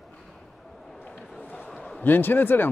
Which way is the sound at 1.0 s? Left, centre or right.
Left.